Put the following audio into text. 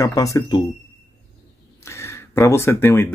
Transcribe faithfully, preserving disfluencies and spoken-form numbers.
Capacitor. Para você ter uma ideia,